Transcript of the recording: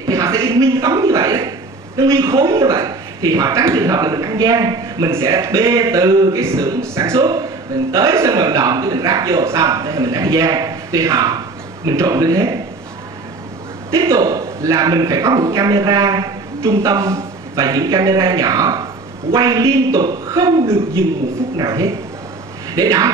Thì họ sẽ in nguyên tấm như vậy đó, nó nguyên khối như vậy, thì họ tránh trường hợp là mình ăn gian. Mình sẽ bê từ cái xưởng sản xuất mình tới sân vận động, cái mình ráp vô xong để mình ăn gian, thì họ mình trộn lên hết. Tiếp tục là mình phải có một camera trung tâm và những camera nhỏ quay liên tục, không được dừng một phút nào hết, để đảm.